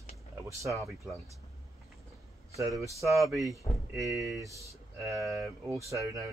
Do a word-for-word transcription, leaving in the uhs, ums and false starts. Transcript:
A wasabi plant. So the wasabi is um, also known